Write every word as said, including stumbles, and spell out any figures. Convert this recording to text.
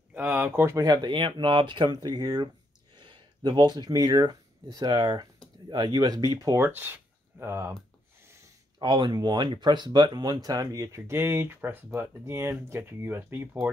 Uh, of course, we have the amp knobs coming through here. The voltage meter is our, uh, U S B ports, um, all in one. You press the button one time, you get your gauge. Press the button again, you get your U S B port.